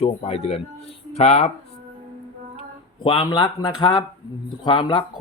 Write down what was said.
ช่วงปลายเดือนครับ ความรักนะครับ ความรัก